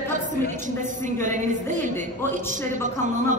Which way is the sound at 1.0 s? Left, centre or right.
Right.